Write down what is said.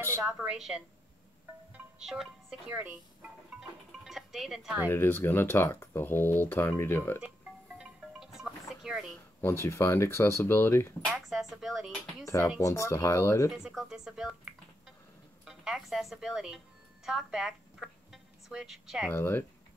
Operation. Short security. Date and time. And it is going to talk the whole time you do it. Security. Once you find accessibility, Accessibility. Use settings for tap once to highlight it. Physical disability. Accessibility. Talk back. Switch. Check. Highlight.